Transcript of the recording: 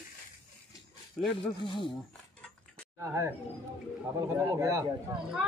Plate 10 है। चावल खत्म हो गया।